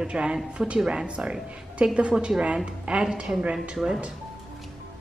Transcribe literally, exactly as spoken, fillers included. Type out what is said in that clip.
Rand, forty rand, sorry. Take the forty rand, add ten rand to it.